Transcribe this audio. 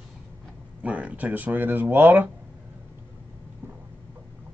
All right, take a swig of this water.